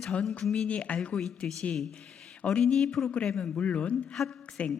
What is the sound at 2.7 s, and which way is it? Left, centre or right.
Speech, centre.